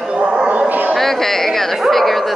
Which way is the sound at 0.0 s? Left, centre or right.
Right.